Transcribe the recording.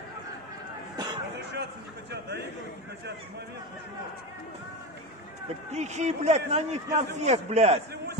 Возвращаться не хотят, доигрывать не хотят, ни момент, ничего. Так кричи, блядь, на них, на всех, блядь.